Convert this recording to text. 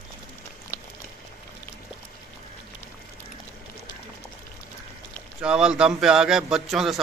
चावल दम पे आ गए, बच्चों से।